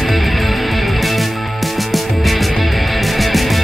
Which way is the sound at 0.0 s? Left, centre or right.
Centre.